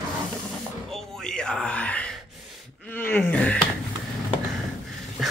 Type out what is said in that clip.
Oh ja.